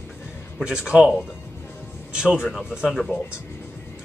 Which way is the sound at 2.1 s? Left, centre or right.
Centre.